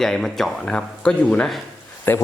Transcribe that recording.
ใหญ่มาเจาะนะครับ ก็อยู่นะ แต่